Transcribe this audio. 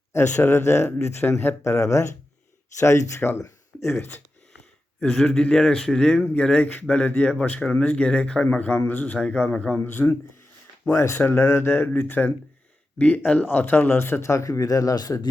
Esere de lütfen hep beraber sahip çıkalım. Evet. Özür dileyerek söyleyeyim. Gerek belediye başkanımız, gerek kaymakamımızın, sayın kaymakamımızın bu eserlere de lütfen bir el atarlarsa, takip ederlerse.